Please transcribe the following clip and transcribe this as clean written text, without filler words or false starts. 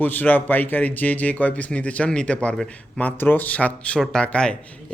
খুচরা পাইকারি যে যে কয় পিস নিতে চান নিতে পারবেন মাত্র 700 টাকায়।